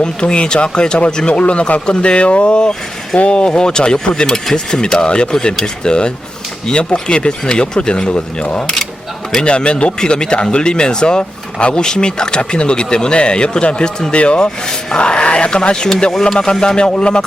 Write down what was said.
몸통이 정확하게 잡아주면 올라는 갈 건데요. 오호, 자, 옆으로 되면 베스트입니다. 옆으로 되면 베스트. 인형 뽑기의 베스트는 옆으로 되는 거거든요. 왜냐하면 높이가 밑에 안 걸리면서 아구 힘이 딱 잡히는 거기 때문에 옆으로 잡으면 베스트인데요. 아, 약간 아쉬운데 올라만 간다면, 올라만.